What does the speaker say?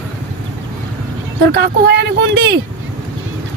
তোর কাকু হয় আমি কোন দি?